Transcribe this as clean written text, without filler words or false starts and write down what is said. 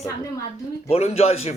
সামনে মাধ্যমিক। বলুন জয় শিব।